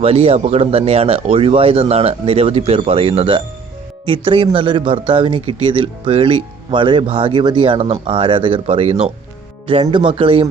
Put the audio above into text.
വലിയ അപകടം തന്നെയാണ് ഒഴിവായതെന്നാണ് നിരവധി പേർ പറയുന്നത്. ഇത്രയും നല്ലൊരു ഭർത്താവിനെ കിട്ടിയതിൽ പേളി വളരെ ഭാഗ്യവതിയാണെന്നും ആരാധകർ പറയുന്നു. രണ്ട് മക്കളെയും